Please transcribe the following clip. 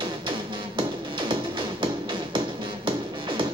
(no speech)